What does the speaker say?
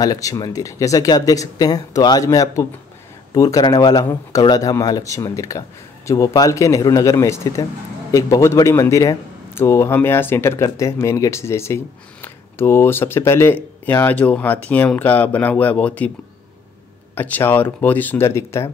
महालक्ष्मी मंदिर। जैसा कि आप देख सकते हैं, तो आज मैं आपको टूर कराने वाला हूं करोड़ा धाम महालक्ष्मी मंदिर का, जो भोपाल के नेहरू नगर में स्थित है। एक बहुत बड़ी मंदिर है। तो हम यहाँ से एंटर करते हैं मेन गेट से जैसे ही। तो सबसे पहले यहाँ जो हाथी हैं उनका बना हुआ है, बहुत ही अच्छा और बहुत ही सुंदर दिखता है।